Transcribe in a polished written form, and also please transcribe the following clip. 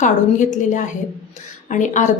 काढून घेतलेल्या आहेत आणि अर्धा.